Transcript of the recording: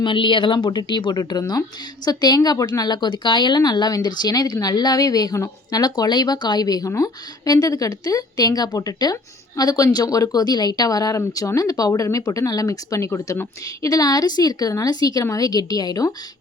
மல்லி அதெல்லாம் போட்டு டீ போட்டுட்டு இருந்தோம். ஸோ தேங்காய் போட்டு நல்லா காயெல்லாம் நல்லா வெந்துருச்சு. ஏன்னா இதுக்கு நல்லாவே வேகணும், நல்லா குலைவாக காய் வேகணும். வெந்ததுக்கு அடுத்து தேங்காய் போட்டுட்டு அது கொஞ்சம் ஒரு கொதி லைட்டாக வர ஆரம்பித்தோன்னே இந்த பவுடருமே போட்டு நல்லா மிக்ஸ் பண்ணி கொடுத்துடணும். இதில் அரிசி இருக்கிறதுனால சீக்கிரமாகவே கெட்டி ஆகிடும்.